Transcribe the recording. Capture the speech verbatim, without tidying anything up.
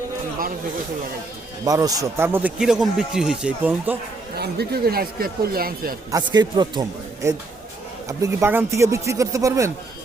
বারোশো কচু লাগাইছি। বারোশো। তার মধ্যে কিরকম বিক্রি হয়েছে এই পর্যন্ত? আমি বিক্রি করি, আজকে করলে আনছি আর কি। আজকেই প্রথম। এ- আপনি কি বাগান থেকে বিক্রি করতে পারবেন?